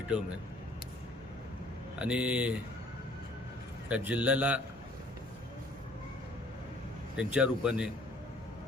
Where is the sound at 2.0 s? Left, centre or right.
Centre.